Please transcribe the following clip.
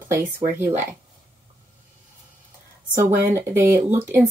Place where he lay. So when they looked